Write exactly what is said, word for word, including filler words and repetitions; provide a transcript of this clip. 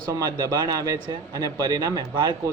કોષોમાં દબાણ આવે છે અને પરિણામે વાળ.